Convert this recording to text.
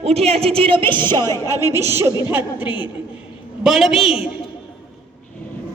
উঠিয়াছি চির বিস্ময় আমি বিশ্ববিধাত্রীর। বলবীর।